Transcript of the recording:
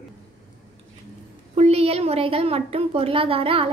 புள்ளியியல் முறைகள் மற்றும் பொருளாதார.